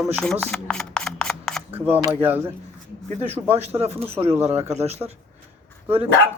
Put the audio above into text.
Kamışımız kıvama geldi. Bir de şu baş tarafını soruyorlar arkadaşlar. Böyle bir